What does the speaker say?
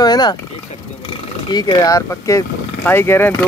है ना? ठीक है यार, पक्के भाई कह रहे हैं 2।